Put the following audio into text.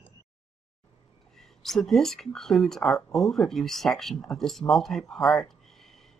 So this concludes our overview section of this multi-part